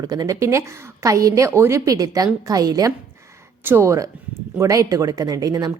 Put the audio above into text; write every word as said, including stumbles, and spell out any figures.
കൊടുക്കുന്നുണ്ട്. പിന്നെ കൈയിന്റെ ഒരു പിടുത്തം കയ്യിൽ ചോറ് കൂടെ ഇട്ട് കൊടുക്കുന്നുണ്ട്. ഇനി നമുക്ക്.